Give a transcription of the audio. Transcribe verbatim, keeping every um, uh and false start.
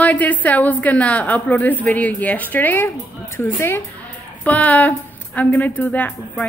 I did say I was gonna upload this video yesterday, Tuesday, but I'm gonna do that right.